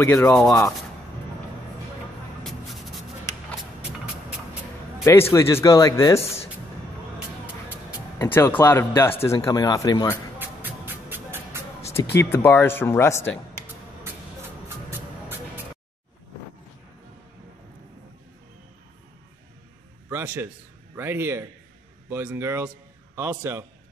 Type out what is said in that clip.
To get it all off. Basically just go like this until a cloud of dust isn't coming off anymore. Just to keep the bars from rusting. Brushes right here, boys and girls. Also,